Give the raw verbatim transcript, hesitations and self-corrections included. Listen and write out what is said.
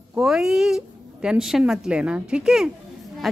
कोई टेंशन मत लेना, ठीक है?